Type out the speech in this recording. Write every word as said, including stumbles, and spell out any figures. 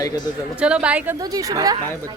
ચલો, બાય કર દો જીશુ બેટા. બાય.